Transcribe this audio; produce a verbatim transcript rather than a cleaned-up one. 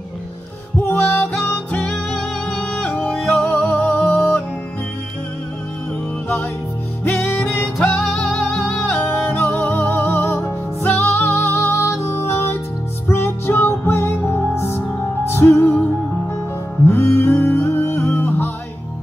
Welcome to your new life in eternal sunlight. Spread your wings to new heights.